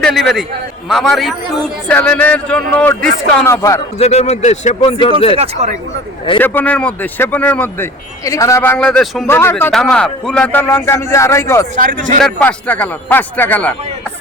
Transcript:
Delivery. মামার YouTube চ্যানেলের জন্য ডিসকাউন্ট অফার। যেটার মধ্যে শেপন জর্জেট, শেপনের মধ্যে সারা বাংলাদেশ হোম ডেলিভারি। জামা ফুল হাতা লং কামিজে 2.5 গজ, পাঁচটা কালার, পাঁচটা কালার।